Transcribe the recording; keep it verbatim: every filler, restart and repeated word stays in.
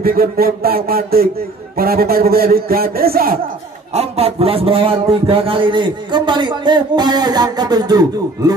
Bikin montang manting para pemain-pemain di Ganesha. empat belas melawan tiga kali ini kembali upaya yang ketujuh.